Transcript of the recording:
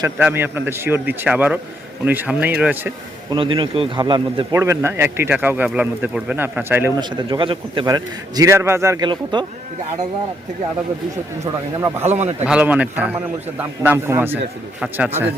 সাথে আমি আপনাদের শিওর দিচ্ছি আবারও, উনি সামনেই রয়েছে, কোনোদিনও কেউ ঘাবলার মধ্যে পড়বেন না, একটি টাকাও ঘাবলার মধ্যে পড়বে না। আপনার চাইলে ওনার সাথে যোগাযোগ করতে পারেন। জিরার বাজার গেল কত? 8,000 থেকে 8,200-300 টাকা। আমরা ভালো মানের। ভালো মানেরটা। মানের মরিচের দাম দাম কম আছে। আচ্ছা আচ্ছা।